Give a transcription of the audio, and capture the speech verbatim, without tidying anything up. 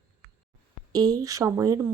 এই সময়ের।